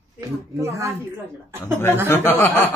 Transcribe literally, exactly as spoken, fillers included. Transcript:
你看比个去了。